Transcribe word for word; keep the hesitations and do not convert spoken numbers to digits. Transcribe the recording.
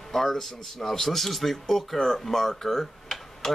Artisan snuff. So this is the Uckermarker.